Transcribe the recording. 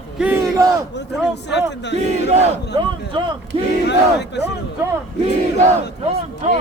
기각! 기각! 기각! 기각!